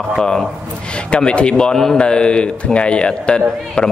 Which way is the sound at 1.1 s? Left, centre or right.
Left.